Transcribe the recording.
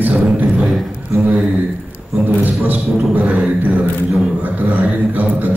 75 ಅಂದರೆ ಒಂದು Vespa scooter ಬೇರೆ ಇಟ್ಟಿದ್ದಾರೆ ನಿಜವಾಗ್ಲೂ. ಯಾಕಂದರೆ ಆಗಿನ ಕಾಲದ.